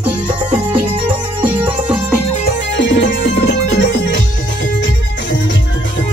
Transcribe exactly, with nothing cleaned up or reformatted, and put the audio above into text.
(no speech)